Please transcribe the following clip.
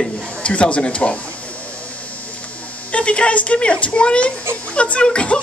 2012. If you guys give me a 20, let's see what goes.